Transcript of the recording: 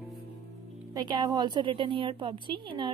Like I have also written here PUBG in a